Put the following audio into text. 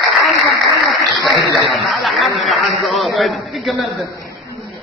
حمزة محمد. على حمزة. إيه الجمال ده؟